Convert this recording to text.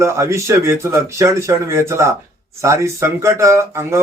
आयुष्य वेचलं, क्षण क्षण वेचला, सारी संकट अंगावर.